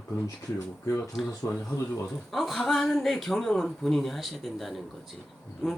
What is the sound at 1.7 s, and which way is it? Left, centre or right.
Speech, left.